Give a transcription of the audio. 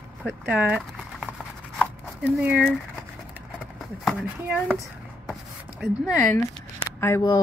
Put that in there with one hand, and then I will